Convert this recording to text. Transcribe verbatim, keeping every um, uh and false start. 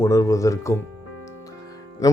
உணர்வதற்கும்.